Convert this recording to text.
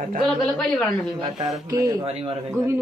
गोला गोला कहिले बड़न के? भरी मर। गोविंद।